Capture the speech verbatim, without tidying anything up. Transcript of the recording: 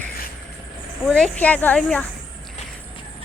Buraya görmüyor.